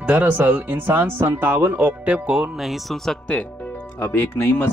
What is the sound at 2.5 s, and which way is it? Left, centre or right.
Speech, centre.